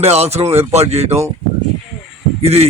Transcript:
ఆశ్రమం ఏర్పాటు చేయటం ఇది.